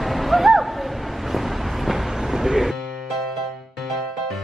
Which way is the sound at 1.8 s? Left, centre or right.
Centre.